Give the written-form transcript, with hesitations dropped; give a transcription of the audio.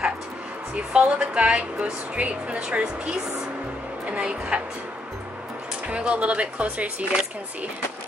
Cut. So you follow the guide, you go straight from the shortest piece, and now you cut. I'm gonna go a little bit closer so you guys can see.